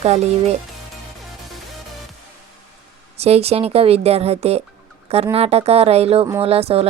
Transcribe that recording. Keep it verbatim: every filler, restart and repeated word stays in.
ಖಾಲಿ ಇವೆ. ಶೈಕ್ಷಣಿಕ ವಿದ್ಯಾರ್ಹತೆ: ಕರ್ನಾಟಕ ರೈಲು ಮೂಲ ಸೌಲಭ್ಯ.